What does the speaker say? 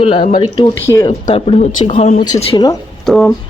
আবার একটু উঠিয়ে তারপরে হচ্ছে ঘর মুছেছিল। তো।